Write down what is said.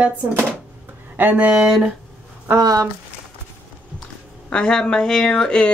That's simple. And then I have my hair